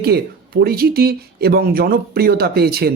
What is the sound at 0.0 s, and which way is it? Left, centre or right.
A man's voice, right.